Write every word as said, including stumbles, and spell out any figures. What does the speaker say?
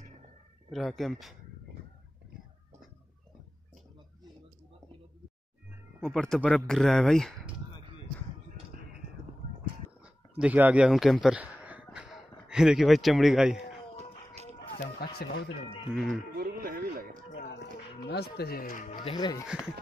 रहा कैंप। ऊपर तो बर्फ गिर रहा है भाई। देखिए आ गया हूँ कैंप पर। देखिए भाई चमड़ी गाय। हम्म मस्त है, देख रहे।